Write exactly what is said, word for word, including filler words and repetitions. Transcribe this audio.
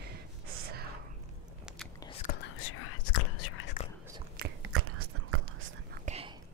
So just close your eyes, close your eyes, close. Close them, close them, okay?